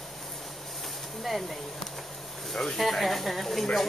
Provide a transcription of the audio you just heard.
咩味㗎？其實好似月餅咁，蓮蓉。